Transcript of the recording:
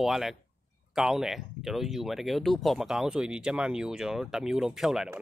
ကလည်းကောင်းတယ်ကျွန်တော်ယူမယ်။တကယ်လို့သူ့ဖော်မကောင်းဆိုရင်ဒီကြက်မမျိုးကိုကျွန်တော်တို့တစ်မျိုးလုံးဖြုတ်လိုက်တယ်ပေါ့။